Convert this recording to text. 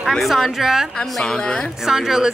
I'm Sandra. I'm Layla. Sandra.